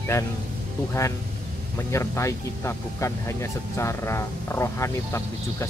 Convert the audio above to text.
Dan Tuhan menyertai kita bukan hanya secara rohani tapi juga